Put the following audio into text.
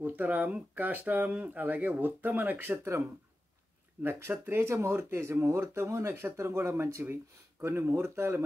ఉత్తరాం కాష్టాం, అలాగే ఉత్తమ నక్షత్రం, నక్షత్రేచ ముహూర్తేచ, ముహూర్తము నక్షత్రం కూడా మంచివి. కొన్ని ముహూర్తాలు.